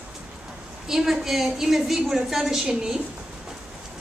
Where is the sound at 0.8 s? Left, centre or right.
Centre.